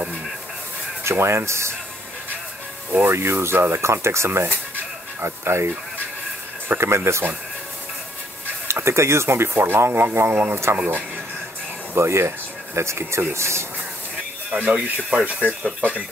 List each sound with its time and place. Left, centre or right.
1.2 s speech: right
2.9 s speech: right
6.7 s speech: right
7.1 s speech: right
8.6 s speech: right
11.9 s speech: right
14.5 s speech: right